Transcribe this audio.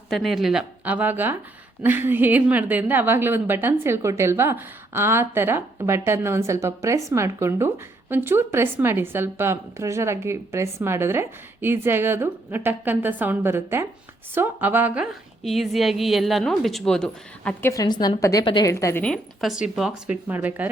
ಆಗ್ತಾನೆ ಇರಲಿಲ್ಲ. ಆವಾಗ ನಾನು ಏನು ಮಾಡಿದೆ ಅಂದರೆ, ಆವಾಗಲೇ ಒಂದು ಬಟನ್ಸ್ ಹೇಳ್ಕೊಟ್ಟೆ ಅಲ್ವಾ, ಆ ಥರ ಬಟನ್ನ ಒಂದು ಸ್ವಲ್ಪ ಪ್ರೆಸ್ ಮಾಡಿಕೊಂಡು, ಒಂಚೂರು ಪ್ರೆಸ್ ಮಾಡಿ, ಸ್ವಲ್ಪ ಪ್ರೆಷರಾಗಿ ಪ್ರೆಸ್ ಮಾಡಿದ್ರೆ ಈಸಿಯಾಗಿ ಅದು ಟಕ್ ಅಂತ ಸೌಂಡ್ ಬರುತ್ತೆ. ಸೊ ಆವಾಗ ಈಸಿಯಾಗಿ ಎಲ್ಲನೂ ಬಿಚ್ಬೋದು. ಅದಕ್ಕೆ ಫ್ರೆಂಡ್ಸ್, ನಾನು ಪದೇ ಪದೇ ಹೇಳ್ತಾ ಇದ್ದೀನಿ, ಫಸ್ಟ್ ಈ ಬಾಕ್ಸ್ ಫಿಟ್ ಮಾಡಬೇಕಾದ್ರೆ.